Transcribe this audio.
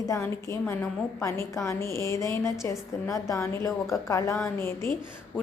దానికి మనము పని కానీ ఏదైనా చేస్తున్నా దానిలో ఒక కళ అనేది.